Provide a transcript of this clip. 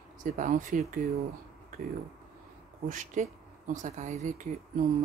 Se pa yon fil ke yo kwochte. Donk sa ka rive ke nou.